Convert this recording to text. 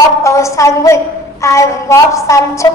Got a sandwich. I've got some chocolate.